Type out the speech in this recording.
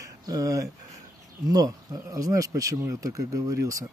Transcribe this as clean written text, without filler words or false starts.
Но, а знаешь, почему я так оговорился?